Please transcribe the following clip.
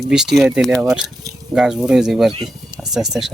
বৃষ্টি হয় তাহলে আবার গাছ ভরে যাবে আর কি আস্তে আস্তে।